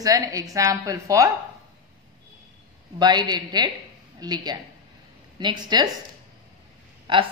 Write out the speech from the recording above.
Is an example for bidentate ligand. Next is a